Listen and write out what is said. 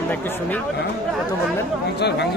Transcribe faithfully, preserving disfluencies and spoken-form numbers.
আমরা একটু শুনি, কত বললেন? পঞ্চাশ ভাঙি।